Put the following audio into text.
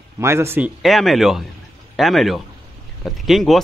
Mas assim, é a melhor. É a melhor. Pra quem gosta.